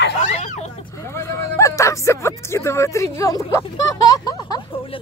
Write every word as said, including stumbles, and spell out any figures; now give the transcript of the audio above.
Давай, давай, давай. Там все подкидывают ребенку.